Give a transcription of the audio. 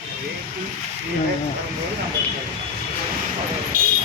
Rate வரும்போது நம்ம.